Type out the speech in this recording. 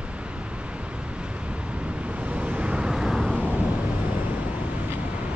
(no speech)